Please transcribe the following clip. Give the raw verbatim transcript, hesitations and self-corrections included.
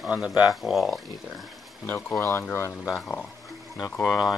On the back wall either. No coralline growing on the back wall. No coralline.